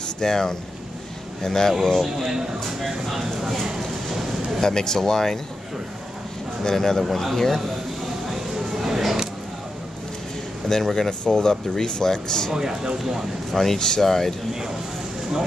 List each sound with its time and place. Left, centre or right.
0.2 s speech: centre
2.8 s speech: centre
3.6 s vehicle: centre
4.6 s speech: left
6.6 s speech: centre
7.1 s speech: centre
7.3 s speech: centre
8.3 s a sound: centre
10.7 s speech: centre
12.5 s speech: right
13.0 s speech: centre
13.6 s speech: centre
14.0 s speech: centre